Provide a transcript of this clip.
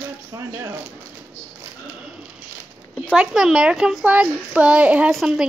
Find out. It's like the American flag, but it has something.